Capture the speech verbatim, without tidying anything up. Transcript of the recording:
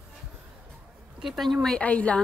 Kita nyo may island.